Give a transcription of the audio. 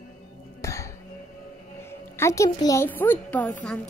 I can play football sometimes.